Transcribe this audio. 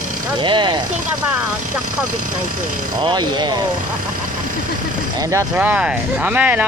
Don't even think about the COVID-19. Oh, yeah. And that's right. Amen.